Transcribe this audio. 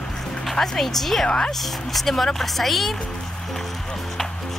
Quase meio-dia, eu acho. A gente demorou pra sair.